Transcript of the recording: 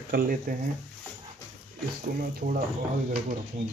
कर लेते हैं। इसको मैं थोड़ा और इधर को रखूँ।